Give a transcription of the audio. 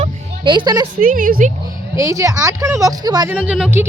এই স্থানে C music, এই যে আটখানা বক্সকে বাজানোর জন্য কি।